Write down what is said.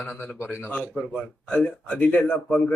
എന്നെല്ലാം പറയുന്ന കുർബാന അതിലെല്ലാം.